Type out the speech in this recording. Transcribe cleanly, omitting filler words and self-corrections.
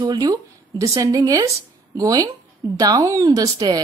Told you descending is going down the stairs.